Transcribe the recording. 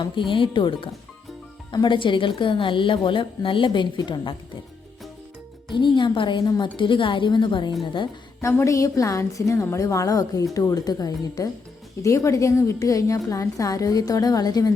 നമുക്കിങ്ങനെ ഇട്ട് കൊടുക്കാം. നമ്മുടെ ചെടികൾക്ക് നല്ലപോലെ നല്ല ബെനിഫിറ്റ് ഉണ്ടാക്കിത്തരും. ഇനി ഞാൻ പറയുന്ന മറ്റൊരു കാര്യമെന്ന് പറയുന്നത്, നമ്മുടെ ഈ പ്ലാന്റ്സിന് നമ്മൾ വളമൊക്കെ ഇട്ട് കൊടുത്ത് കഴിഞ്ഞിട്ട് ഇതേപടി അങ്ങ് വിട്ട് കഴിഞ്ഞാൽ പ്ലാന്റ്സ് ആരോഗ്യത്തോടെ വളരുമെന്ന്.